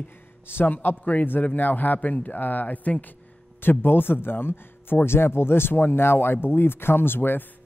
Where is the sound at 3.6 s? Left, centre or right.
Left.